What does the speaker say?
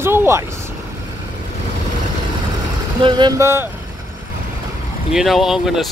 As always. Remember, you know what I'm going to